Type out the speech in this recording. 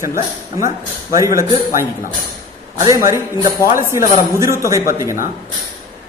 நம்ம வரி விலக்கு வாங்கிக்கலாம். அதே மாதிரி இந்த பாலிசியில வர முதிர்வு தொகை பார்த்தீங்கன்னா